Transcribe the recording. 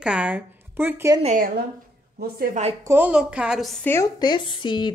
Porque nela você vai colocar o seu tecido.